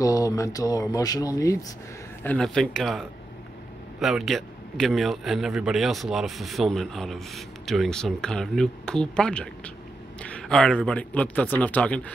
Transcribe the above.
Mental, or emotional needs. And I think that would give me and everybody else a lot of fulfillment out of doing some kind of new cool project. All right, everybody, that's enough talking.